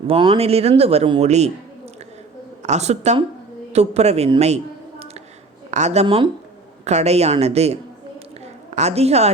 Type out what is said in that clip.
வானிலிருந்து வரும் ஒளி. அசுத்தம் துப்புரவின்மை. அதமம் கடையானது. அதிகாரி.